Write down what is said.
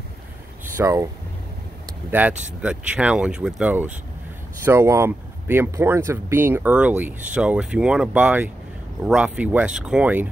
So that's the challenge with those. So the importance of being early. So if you want to buy Roffie West coin,